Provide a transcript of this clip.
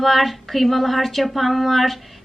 Var, kıymalı harç yapan var.